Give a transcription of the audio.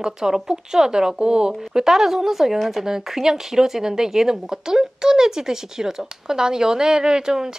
것처럼 폭주하더라고. 그리고 다른 속눈썹 영양제는 그냥 길어지는데 얘는 뭔가 뚠뚠해지듯이 길어져. 그럼 나는 연애를 좀